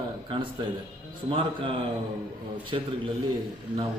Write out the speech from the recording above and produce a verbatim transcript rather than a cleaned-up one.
ಕಾಣಿಸ್ತಾ ಇದೆ. ಸುಮಾರು ಕ ಕ್ಷೇತ್ರಗಳಲ್ಲಿ ನಾವು.